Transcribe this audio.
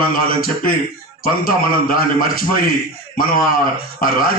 కాదని చెప్పి కొంత మనం దాన్ని మర్చిపోయి మనం ఆ.